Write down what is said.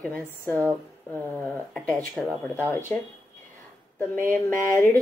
Documents attach કરવા પડતા હોય છે. તમે મેરિડ.